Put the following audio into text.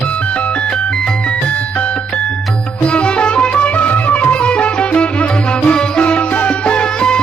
(no speech)